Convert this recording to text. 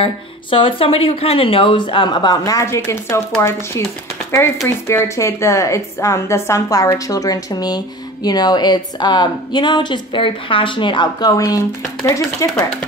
So it's somebody who kind of knows about magic and so forth. She's very free-spirited. It's the sunflower children to me. You know, it's, you know, just very passionate, outgoing. They're just different.